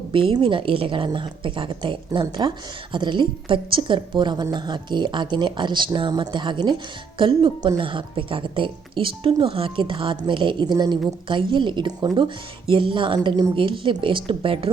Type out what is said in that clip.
ಬೇವಿನ ಎಲೆಗಳನ್ನು ಹಾಕಬೇಕಾಗತ್ತೆ. ನಂತರ ಅದರಲ್ಲಿ ಪಚ್ಚ ಕರ್ಪೂರವನ್ನು ಹಾಕಿ, ಹಾಗೆಯೇ ಅರಿಶಿನ ಮತ್ತು ಹಾಗೆಯೇ ಕಲ್ಲುಪ್ಪನ್ನು ಹಾಕಬೇಕಾಗತ್ತೆ. ಇಷ್ಟನ್ನು ಹಾಕಿದ್ದಾದಮೇಲೆ ಇದನ್ನು ನೀವು ಕೈಯಲ್ಲಿ ಹಿಡ್ಕೊಂಡು ಎಲ್ಲ, ಅಂದರೆ ನಿಮ್ಗೆ ಎಲ್ಲಿ ಎಷ್ಟು ಬೆಡ್ರೂಮ್.